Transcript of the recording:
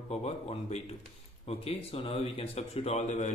Power 1 by 2. Okay, so now we can substitute all the values.